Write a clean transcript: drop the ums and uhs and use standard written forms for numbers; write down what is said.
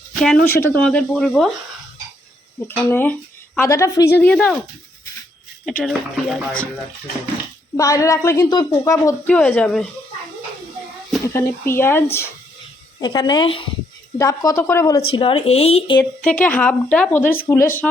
কেন সেটা তোমাদের বলবো। এখানে আদাটা ফ্রিজে দিয়ে দাও। এটারও পেঁয়াজ বাইরে রাখলে কিন্তু ওই পোকা ভর্তি হয়ে যাবে। এখানে পেঁয়াজ, এখানে ডাব কত করে বলেছিল? আর এই এর থেকে হাফ ডাব ওদের স্কুলের সামনে।